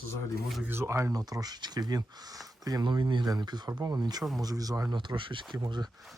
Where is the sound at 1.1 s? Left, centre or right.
Right.